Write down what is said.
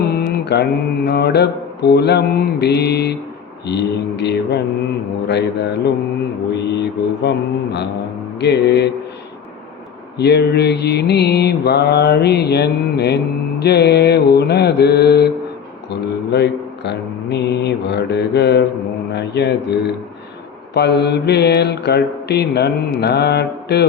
கண்ணொடு புலம்பி ஈங்கிவண் உறைதலும் உய்குவம் ஆங்கே. எழுஇனி வாழிஎன் நெஞ்சே உனது கொல்லைக் கண்ணி வடுகர் முனையது பல்வேல் கட்டி நன்னாட்டு.